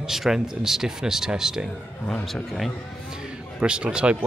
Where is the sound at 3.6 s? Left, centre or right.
Centre.